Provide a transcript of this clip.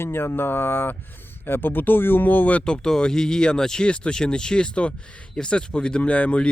На побутові умови, тобто гігієна, чисто чи не чисто, і все це повідомляємо.